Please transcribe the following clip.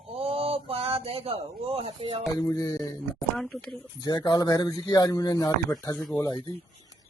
ओ पारा देख वो हैप्पी। आज मुझे 1 2 3। जय काल भैरव जी की। आज मुझे नारी भट्टा से कॉल आई थी।